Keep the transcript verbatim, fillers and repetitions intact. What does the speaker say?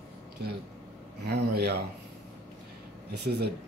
Just remember, y'all, this is a